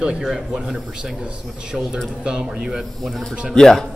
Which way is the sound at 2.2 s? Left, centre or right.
Centre.